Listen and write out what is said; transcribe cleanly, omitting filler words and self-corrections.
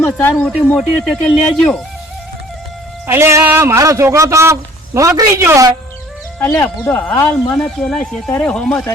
ચાર મોટી મોટી હતી કે લેજો. અલે, મારો છોકરો તો નોકરી ગયો હોય. અલ્યા બુડો, હાલ મને પેલા ખેતરે હોમાં.